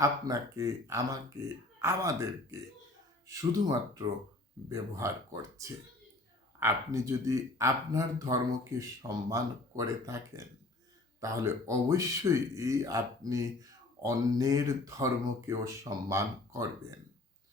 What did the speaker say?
আপনাকে, আমাকে, আমাদেরকে শুধুমাত্র ব্যবহার করছে। আপনি যদি আপনার ধর্মকে সম্মান করে থাকেন, তাহলে অবশ্যই আপনি অন্যের ধর্মকেও সম্মান করবেন।